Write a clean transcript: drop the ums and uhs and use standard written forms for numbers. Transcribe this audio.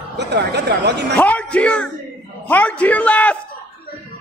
Hard to your left.